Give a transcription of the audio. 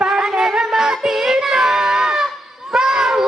প্রাণের মদিনা।